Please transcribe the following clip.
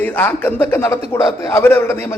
എന്തൊക്കെ നടത്തിക്കൂടാത്ത അവരവരുടെ നിയമം.